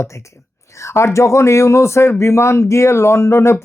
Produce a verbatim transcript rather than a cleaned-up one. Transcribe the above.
থেকে। আর যখন ইউনূসের বিমান গিয়ে লন্ডনে।